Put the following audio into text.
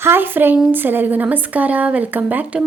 Hi friends, ಎಲ್ಲರಿಗೂ ನಮಸ್ಕಾರ. Welcome back to